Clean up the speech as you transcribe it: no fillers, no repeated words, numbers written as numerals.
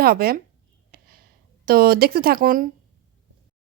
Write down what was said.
হবে। তো দেখতে থাকুন।